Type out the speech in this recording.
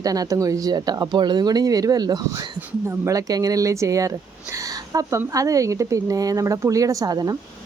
അതിനകത്തങ്ങ് ഒഴിച്ചു കേട്ടോ. അപ്പോൾ ഉള്ളതും കൂടി ഇനി വരുമല്ലോ, നമ്മളൊക്കെ എങ്ങനെയല്ലേ ചെയ്യാറ്. അപ്പം അത് കഴിഞ്ഞിട്ട് പിന്നെ നമ്മുടെ പുളിയുടെ സാധനം.